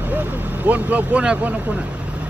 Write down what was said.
कौन कौन है, कौन कौन है?